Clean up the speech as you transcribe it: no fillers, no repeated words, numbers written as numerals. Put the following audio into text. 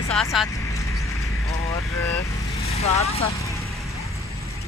साथ साथ और साथ साथ।